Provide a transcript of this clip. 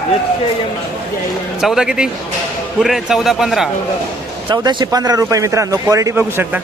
14 किती पुरे? 1415, 1415 रुपये मित्रांनो. क्वालिटी बघू शकता.